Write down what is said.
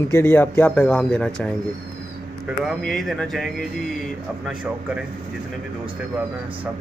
उनके लिए आप क्या पैगाम देना चाहेंगे? पैगाम यही देना चाहेंगे जी, अपना शौक़ करें, जितने भी दोस्त अहबाब हैं सब।